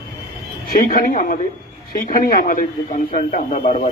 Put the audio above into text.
সেইখানেই আমাদের যে কনসার্নটা আমরা বারবার।